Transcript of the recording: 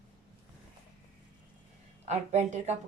আর প্যান্টের কাপড়।